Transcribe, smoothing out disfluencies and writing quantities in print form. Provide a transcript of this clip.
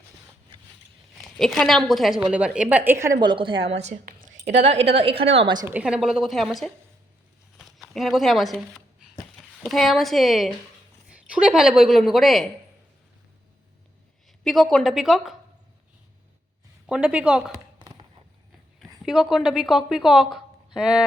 এখানে আম কোথায় আছে বলো এবার। এবার এখানে বলো কোথায় আম আছে। এটা দাও, এটা দাও, এখানেও আম আছে। এখানে বলো তো কোথায় আম আছে? এখানে কোথায় আম আছে? কোথায় আম আছে? ছুঁড়ে ফেলে বইগুলো এমনি করে। পিকক কোনটা? পিকক কোনটা? পিকক, পিকক কোনটা? পিকক, পিকক, হ্যাঁ।